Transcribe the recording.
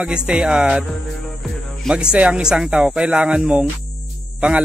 Mag-stay ang isang tao, kailangan mong.